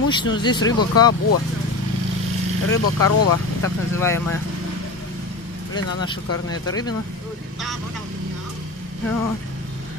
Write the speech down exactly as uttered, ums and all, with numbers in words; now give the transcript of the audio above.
Преимущественно здесь рыба кабо. Рыба-корова, так называемая. Блин, она шикарная, эта рыбина. Вот.